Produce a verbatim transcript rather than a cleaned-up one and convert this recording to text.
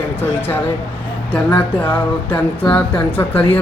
त्यांचा विचार आहे. त्यांना त्या- त्यांचा त्यांचं करिअर.